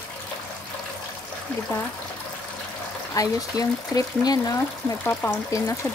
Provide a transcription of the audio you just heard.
Diba? Ayos yung trip niya, no? May pa-fountain na siya.